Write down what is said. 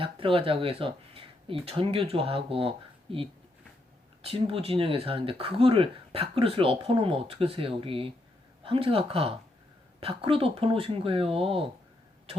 대학 들어가자고 해서 이 전교조하고 이 진보 진영에서 하는데 그거를 밥그릇을 엎어놓으면 어떡하세요, 우리 황제각하. 밥그릇 엎어놓으신 거예요.